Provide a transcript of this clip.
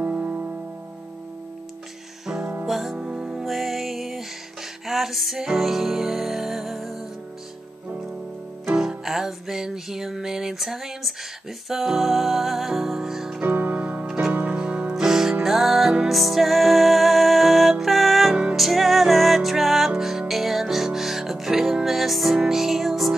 One way how to say it. I've been here many times before. Non-stop until I drop in a pretty mess in heels.